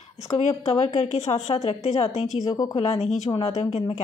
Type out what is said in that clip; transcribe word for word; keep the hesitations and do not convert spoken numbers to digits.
इसको भी अब कवर करके साथ साथ रखते जाते हैं, चीज़ों को खुला नहीं छोड़ना होता क्योंकि इनमें।